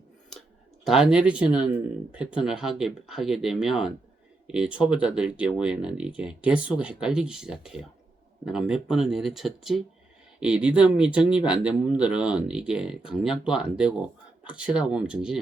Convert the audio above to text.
다 내리치는 패턴을 하게 되면 이 초보자들 경우에는 이게 개수가 헷갈리기 시작해요. 내가 몇 번을 내려쳤지? 이 리듬이 정립이 안 된 분들은 이게 강약도 안 되고 막 치다 보면 정신이.